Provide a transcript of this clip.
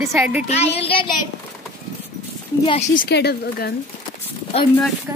Decide the team. I will get it. Yeah, she's scared of the gun. I'm not.